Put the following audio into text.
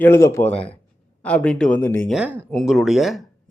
எழுத போகிறேன் அப்படின்ட்டு வந்து நீங்கள் உங்களுடைய